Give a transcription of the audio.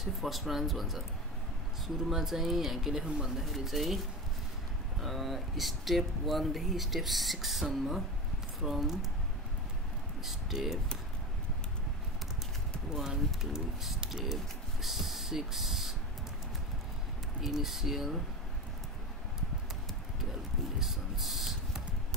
First branch भन्छ। सुरुमा चाहिँ यहाँ के लेखौँ भन्दाखेरि चाहिँ step 1देखि step 6सम्म, from step 1 to step 6 initial calculations।